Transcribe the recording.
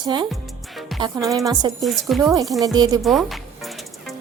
এখন আমি মাছের পিসগুলো এখানে দিয়ে দিব।